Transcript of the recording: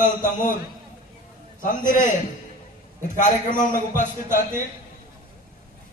तमुर समदिरे इद कार्यक्रमनगा उपस्थित आतीट।